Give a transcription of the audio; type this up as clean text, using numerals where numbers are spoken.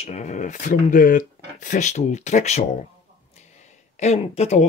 From the Festool Tracksaw. And that all.